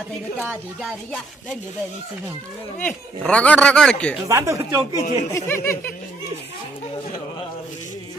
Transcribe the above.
रगड़ रगड़ के। चौकी।